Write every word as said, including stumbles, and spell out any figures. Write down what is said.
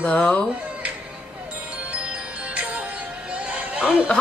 Though. I'm,